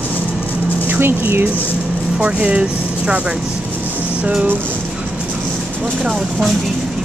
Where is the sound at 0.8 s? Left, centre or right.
Right.